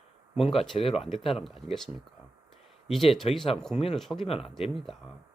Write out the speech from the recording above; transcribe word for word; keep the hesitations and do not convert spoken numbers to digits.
뭔가 제대로 안 됐다는 거 아니겠습니까? 이제 더 이상 국민을 속이면 안 됩니다.